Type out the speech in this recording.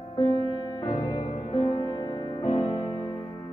(no speech)